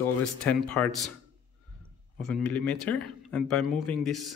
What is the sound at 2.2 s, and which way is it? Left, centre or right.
Speech, centre.